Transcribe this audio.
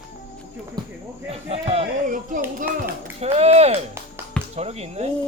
오케이. 오, 역전 5-4. 오케이. 저력이 있네.